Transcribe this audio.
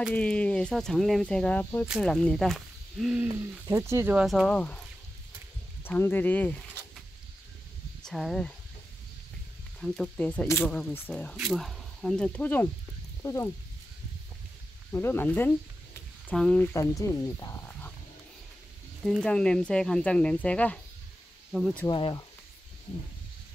마리에서 장냄새가 폴폴 납니다. 볕이 좋아서 장들이 잘 장독대에서 익어가고 있어요. 와, 완전 토종으로 만든 장단지입니다. 된장 냄새, 간장 냄새가 너무 좋아요.